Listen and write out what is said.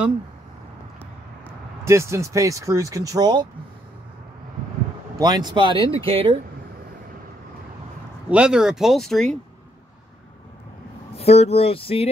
Distance pace cruise control, blind spot indicator, leather upholstery, third row seating.